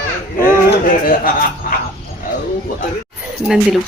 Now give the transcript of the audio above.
ನಂದಿಲು.